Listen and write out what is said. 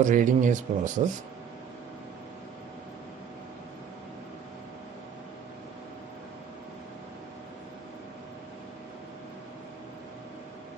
Reading is process.